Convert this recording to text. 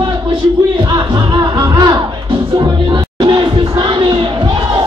Мочевые, Запоминай вместе с нами.